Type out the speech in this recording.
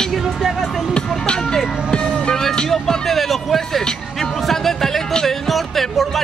No te hagas el importante. Pero he sido parte de los jueces, impulsando el talento del norte por varios.